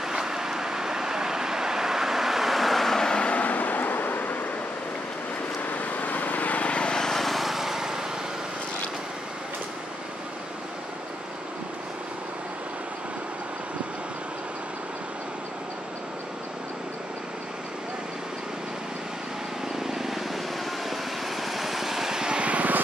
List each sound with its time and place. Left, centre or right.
0.0 s vehicle: centre
3.0 s vehicle: left
3.3 s vehicle: left
5.6 s vehicle: left
6.6 s vehicle: left
7.0 s vehicle: centre
7.2 s lawn mower: centre
7.5 s lawn mower: centre
19.7 s vehicle: centre
22.4 s vehicle: right